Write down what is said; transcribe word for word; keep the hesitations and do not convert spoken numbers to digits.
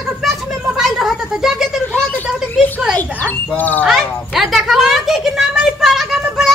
पेछ में मोबाइल रहता त जब जते उठाते तब मिस कॉल आई बा। बाप। ए देखो। के कि ना मारी पारा में बड़ा।